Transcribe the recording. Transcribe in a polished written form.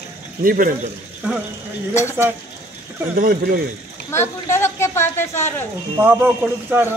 నీ పేరు ఏం పేరు? ఇదే సార్. ఎంతమంది పిల్లలు? మాకు ఉండేది ఒకే పాపే సార్. పాప కొడుకు సార్.